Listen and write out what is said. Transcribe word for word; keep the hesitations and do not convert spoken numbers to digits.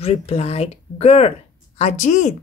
Replied girl. Ajit.